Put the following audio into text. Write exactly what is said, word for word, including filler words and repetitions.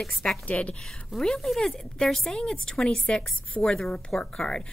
Expected. Really, they're saying it's twenty-six for the report card.